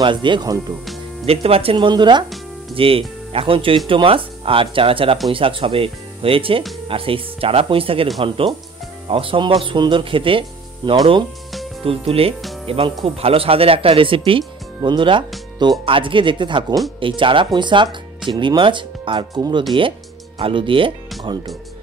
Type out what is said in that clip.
মাছ দিয়ে ঘন্ট। দেখতে পাচ্ছেন বন্ধুরা যে এখন চৈত্র মাস আর চারা চারা পুঁইশাক সবে হয়েছে, আর সেই চারা পুঁইশাকের ঘন্ট অসম্ভব সুন্দর খেতে, নরম তুলতুলে এবং খুব ভালো স্বাদের একটা রেসিপি বন্ধুরা। তো আজকে দেখতে থাকুন এই চারা পুঁইশাক, চিংড়ি মাছ আর কুমড়ো দিয়ে আলু দিয়ে ঘন্ট।